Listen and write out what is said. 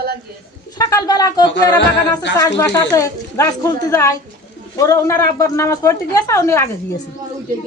সকালবেলা পেয়ারা বাগান আছে, চাষবাস আছে, গাছ খুলতে যায়। ওরা ওনার আব্বার নামাজ পড়তে গিয়েছে, উনি আগে গিয়েছে।